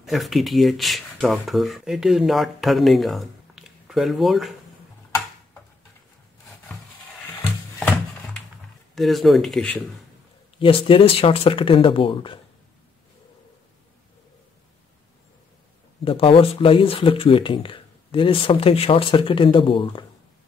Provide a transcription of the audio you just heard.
FTTH router. It is not turning on. 12 volt. There is no indication. Yes, there is short circuit in the board. The power supply is fluctuating. There is something short circuit in the board.